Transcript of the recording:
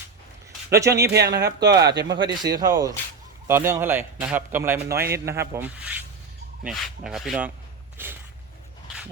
แล้วช่วงนี้แพงนะครับ ก็อาจจะไม่ค่อยได้ซื้อเข้าต่อเนื่องเท่าไหร่นะครับกำไรมันน้อยนิดนะครับ ผม นี่นะครับ พี่น้อง